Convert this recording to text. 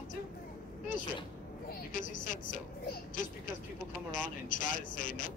To? Israel. Because he said so. Just because people come around and try to say, no,